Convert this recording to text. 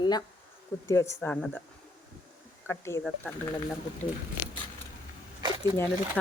എല്ലാം കുത്തി വെച്ചതാണത്. കട്ട് ചെയ്ത തണ്ടുകളെല്ലാം കുത്തി ഞാനൊരു.